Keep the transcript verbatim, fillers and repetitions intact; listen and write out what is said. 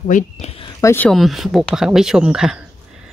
ไว้ ไว้ชมปลูกผักไว้ชมค่ะ